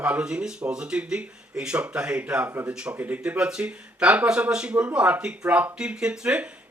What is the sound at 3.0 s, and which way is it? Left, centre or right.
Speech, right.